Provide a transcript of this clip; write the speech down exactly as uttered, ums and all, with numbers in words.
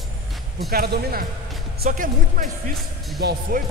Pro cara dominar. Só que é muito mais difícil, igual foi.